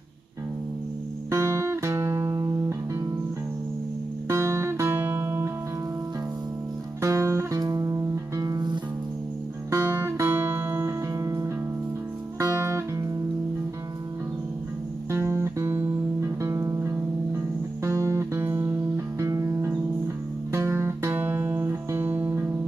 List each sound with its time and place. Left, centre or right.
1.3 s music: right
4.3 s music: right
7.0 s music: right
9.7 s music: right
11.1 s music: right
15.0 s music: right
21.1 s music: right